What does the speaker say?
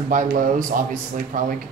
By Lowe's, obviously, probably.